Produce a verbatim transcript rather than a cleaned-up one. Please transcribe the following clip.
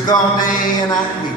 All day and I.